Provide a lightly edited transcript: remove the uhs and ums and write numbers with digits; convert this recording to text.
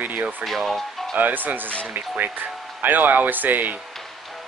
Video for y'all. This one's just gonna be quick. I know I always say